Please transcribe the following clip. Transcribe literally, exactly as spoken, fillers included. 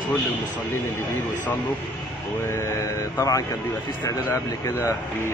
كل المصلين اللي بيجوا يصلوا. وطبعا كان بيبقى في استعداد قبل كده في.